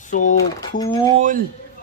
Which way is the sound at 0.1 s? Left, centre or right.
Left.